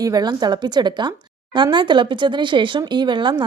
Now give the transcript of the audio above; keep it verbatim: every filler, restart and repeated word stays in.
ഈ വെള്ളം തിളപ്പിച്ചെടുക്കാം. നന്നായി തിളപ്പിച്ചതിന് ശേഷം ഈ വെള്ളം.